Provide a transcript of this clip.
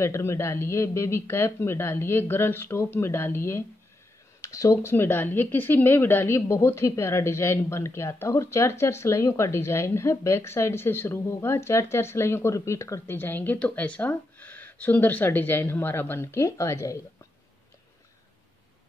Sweater में डालिए, baby cap में डालिए, गर्ल्स टॉप में डालिए, सॉक्स में डालिए, किसी में भी डालिए, बहुत ही प्यारा डिजाइन बन के आता है। और चार चार सिलाइयों का डिजाइन है, बैक साइड से शुरू होगा, चार चार सिलाइयों को रिपीट करते जाएंगे तो ऐसा सुंदर सा डिजाइन हमारा बन के आ जाएगा।